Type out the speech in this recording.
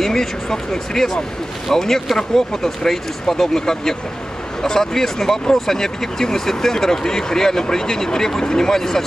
Не имеющих собственных средств, а у некоторых опыта строительства подобных объектов. А соответственно, вопрос о необъективности тендеров и их реальном проведении требует внимания со